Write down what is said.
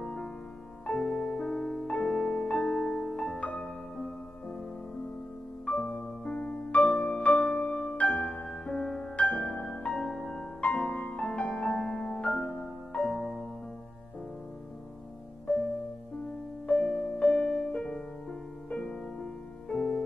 (no speech)